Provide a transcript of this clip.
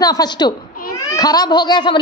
ना फर्स्ट खराब हो गया सब।